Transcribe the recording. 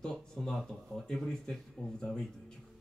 とその後 Every Step of the Way という曲。